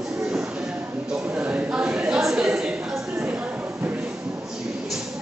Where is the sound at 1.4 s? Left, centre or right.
Centre.